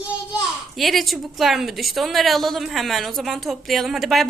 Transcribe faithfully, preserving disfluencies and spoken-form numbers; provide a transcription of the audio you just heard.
Yere. Yere çubuklar mı düştü? Onları alalım hemen. O zaman toplayalım. Hadi bay.